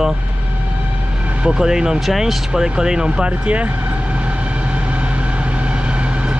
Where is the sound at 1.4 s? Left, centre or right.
Centre.